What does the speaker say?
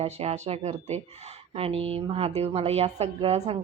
अशी आशा करते. आणि महादेव मला या सगळ्या.